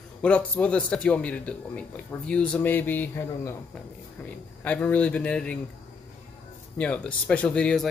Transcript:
What else? What other stuff you want me to do? I mean, like reviews or maybe? I don't know. I mean, I haven't really been editing, you know, the special videos.